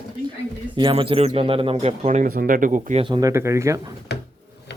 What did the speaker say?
ഈ അമ്മച്ചിയുടെ വീട്ടിൽ വന്നാലും നമുക്ക് എപ്പോൾ വേണമെങ്കിലും സ്വന്തമായിട്ട് കുക്ക് ചെയ്യാം, സ്വന്തമായിട്ട് കഴിക്കാം.